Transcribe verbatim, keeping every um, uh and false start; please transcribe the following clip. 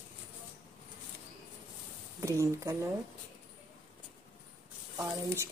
Green color, orange.